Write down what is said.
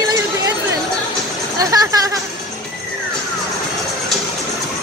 Look at dancing.